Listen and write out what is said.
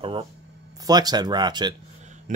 a flex head ratchet.